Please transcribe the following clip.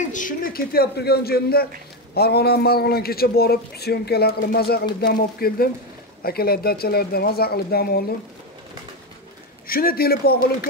Shunday ketyapti turgan joyimda Farg'ona Marg'ilon kecha borib syomkalar qilib, maza qilib dam olib keldim. Akalar dachalarda maza qilib dam oldim. Shuni telefon qilib.